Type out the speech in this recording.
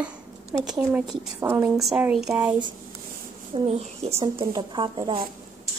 My camera keeps falling. Sorry, guys. Let me get something to prop it up.